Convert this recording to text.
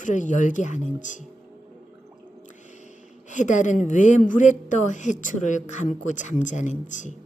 열게 하는지, 해달은 왜 물에 떠 해초를 감고 잠자는지.